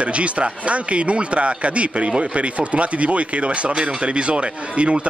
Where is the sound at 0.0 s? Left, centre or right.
Right.